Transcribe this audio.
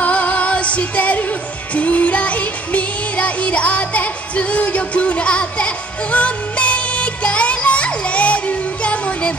してる。暗い未来だって強くなって運命変えられるかもね。